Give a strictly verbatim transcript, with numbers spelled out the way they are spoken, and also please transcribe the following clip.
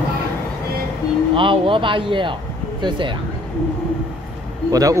啊，五二八一哦，这谁啊？我的。